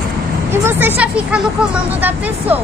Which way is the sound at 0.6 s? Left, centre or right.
Centre.